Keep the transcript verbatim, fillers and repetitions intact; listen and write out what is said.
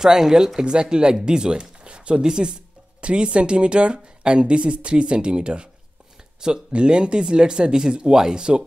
triangle exactly like this way. So this is three centimeter and this is three centimeter. So length is, let's say this is y. So